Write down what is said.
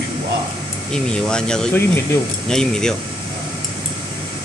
5啊。 1米5啊，人家说 1.6米。人家1.6米。